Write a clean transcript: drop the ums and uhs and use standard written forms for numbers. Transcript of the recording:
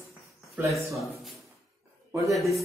plus 1. What is the